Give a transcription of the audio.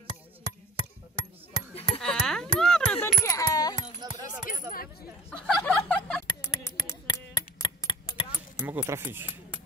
E? Dobra, będzie E. Nie mogą trafić.